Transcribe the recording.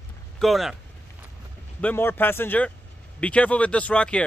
Go now. A bit more passenger. Be careful with this rock here.